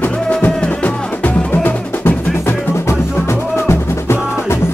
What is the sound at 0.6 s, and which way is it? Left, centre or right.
Music, left.